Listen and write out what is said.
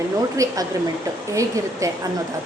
Notary agreement ಹೇಗಿರುತ್ತೆ ಅನ್ನೋದಾದರೆ.